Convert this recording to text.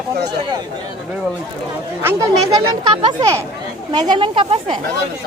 Uncle, measurement cup আছে? Measurement cup আছে?